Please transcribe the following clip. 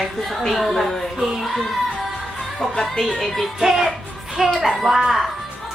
คือ street เลย เท่ขึ้น ปกติเอดิท เท่เท่แบบว่า